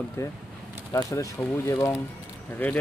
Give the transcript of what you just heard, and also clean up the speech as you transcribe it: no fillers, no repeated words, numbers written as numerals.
মধ্যে, তার সাথে সবুজ এবং রেডের।